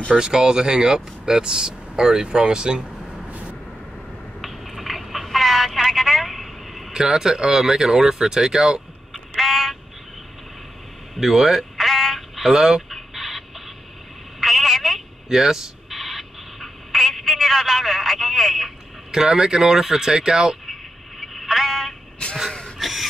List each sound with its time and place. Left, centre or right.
0.2 s speech: centre
3.3 s vehicle: right
4.4 s telephone: centre
6.9 s speech: centre
9.4 s a sound: centre
11.1 s a sound: centre
14.4 s telephone: centre
15.2 s a sound: centre
19.1 s speech: centre
21.2 s a sound: centre
22.2 s wheeze: left
22.8 s gasp: centre